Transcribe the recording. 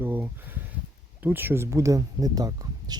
Що тут щось буде не так.